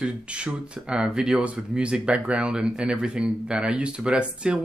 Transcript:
To shoot videos with music background and everything that I used to, but I still